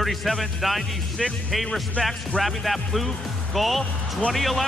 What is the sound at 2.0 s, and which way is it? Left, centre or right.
Speech, left.